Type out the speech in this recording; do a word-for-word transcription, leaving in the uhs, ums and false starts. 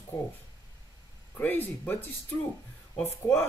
Calls. Crazy, but it's true. Of course.